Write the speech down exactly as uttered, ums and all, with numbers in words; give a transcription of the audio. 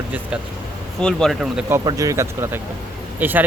Gorgeous কাজ, ফুল বডিটার মধ্যে copper জরির কাজ করা থাকবে। এই শাড়ি।